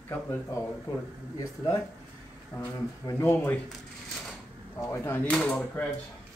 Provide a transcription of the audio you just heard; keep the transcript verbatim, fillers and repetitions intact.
A couple of, oh, I bought it yesterday. Um, we normally, oh, I don't eat a lot of crabs.